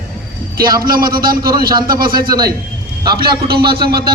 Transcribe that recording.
की आपलं मतदान करून शांत बसायचं नाही, आपल्या कुटुंबाचं मतदान.